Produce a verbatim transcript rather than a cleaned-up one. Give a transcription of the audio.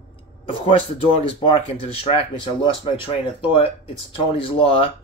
Of course, the dog is barking to distract me, so I lost my train of thought. It's Tony's Law.